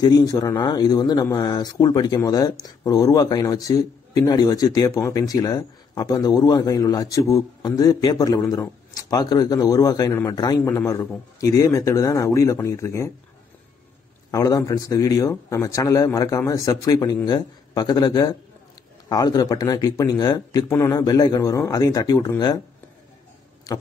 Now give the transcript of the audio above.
தெரியும் சொல்கிறேன்னா, இது வந்து நம்ம ஸ்கூல் படிக்கும் போத ஒரு ரூபா காயினை வச்சு பின்னாடி வச்சு தேய்ப்போம் பென்சிலை. அப்போ அந்த ஒரு ரூபா காயின் உள்ள அச்சு பூ வந்து பேப்பரில் விழுந்துடும். பார்க்குறதுக்கு அந்த ஒரு ரூபா காயினை நம்ம டிராயிங் பண்ண மாதிரி இருக்கும். இதே மெத்தடு தான் நான் உளியில் பண்ணிக்கிட்டு இருக்கேன். அவ்வளோதான் ஃப்ரெண்ட்ஸ் இந்த வீடியோ. நம்ம சேனலை மறக்காமல் சப்ஸ்கிரைப் பண்ணிக்கோங்க. பக்கத்தில் இருக்க ஆளுக்கிற பட்டனை கிளிக் பண்ணிங்க. கிளிக் பண்ணோன்னா பெல் ஐக்கான் வரும், அதையும் தட்டி விட்ருங்க.